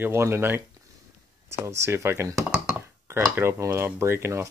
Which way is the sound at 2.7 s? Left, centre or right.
Right.